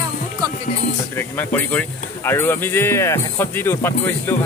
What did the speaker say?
বহুত কনফিডেন্ট। ইমান কৰি কৰি আৰু আমি যে শেষত যিটো উৎপাত কৰিছিলোঁ।